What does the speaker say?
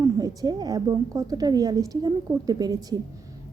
হয়েছে এবং কতটা রিয়ালিস্টিক আমি করতে পেরেছি।